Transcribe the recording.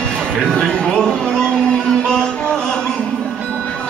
偏偏我拢捌问。